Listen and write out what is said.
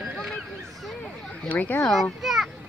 Here we go.